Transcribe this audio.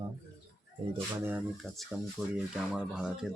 এই দোকানে আমি কাজকাম করি। এটা আমার ভাড়াটে।